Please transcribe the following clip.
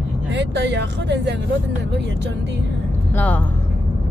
Ê, tao giờ khó tên rằng lô tên rằng lô giờ chân đi. Lò.